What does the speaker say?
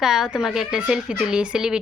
তোমাকে একটা সেলফি তুলি, সেলিব্রিটি।